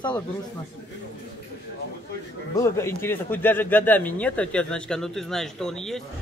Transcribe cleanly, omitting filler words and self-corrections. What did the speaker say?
Стало грустно. Было интересно, хоть даже годами нет у тебя значка, но ты знаешь, что он есть.